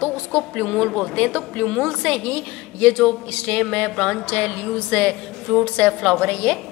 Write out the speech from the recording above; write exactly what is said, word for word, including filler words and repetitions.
तो उसको प्लूमूल बोलते हैं। तो प्लूमूल से ही ये जो स्टेम है, ब्रांच है, लीव्स है, फ्रूट्स है, फ्लावर है, ये।